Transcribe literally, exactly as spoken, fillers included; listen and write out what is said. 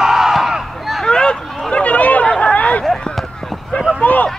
Stick it on! Stick the ball!